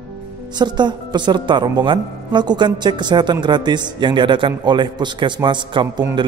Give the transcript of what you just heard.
Serta peserta rombongan melakukan cek kesehatan gratis yang diadakan oleh Puskesmas Kampung Deli.